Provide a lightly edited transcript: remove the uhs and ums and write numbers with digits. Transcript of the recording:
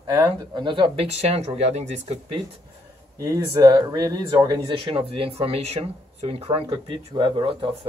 And another big change regarding this cockpit is really the organization of the information. So in current cockpit, you have a lot of